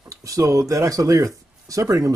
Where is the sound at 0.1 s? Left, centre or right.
Right.